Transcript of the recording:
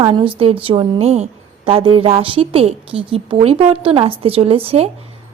মানুষদের জন্যে তাদের রাশিতে কি কি পরিবর্তন আসতে চলেছে।